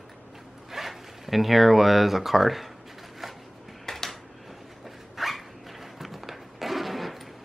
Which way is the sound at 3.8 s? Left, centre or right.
Centre.